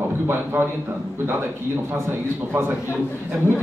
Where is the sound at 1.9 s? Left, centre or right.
Right.